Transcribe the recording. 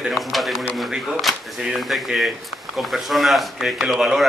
Tenemos un patrimonio muy rico, es evidente que con personas que lo valoran.